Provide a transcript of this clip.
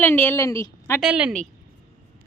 వెళ్ళండి వెళ్ళండి, అటు వెళ్ళండి.